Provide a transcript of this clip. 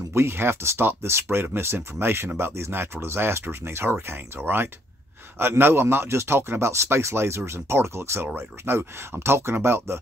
We have to stop this spread of misinformation about these natural disasters and these hurricanes, all right? No, I'm not just talking about space lasers and particle accelerators. No, I'm talking about the